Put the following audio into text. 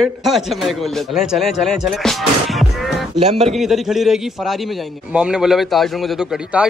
अच्छा मैं खोल देता। चलें चलें चलें चलें। लैम्बोर्गिनी इधर ही खड़ी रहेगी, फरारी में जाएंगे। मॉम ने बोला भाई ताज को दे दो कड़ी। ताज।